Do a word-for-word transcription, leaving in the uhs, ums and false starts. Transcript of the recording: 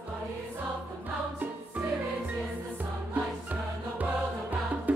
Body is of the mountain, spirit is the sunlight, turn the world around.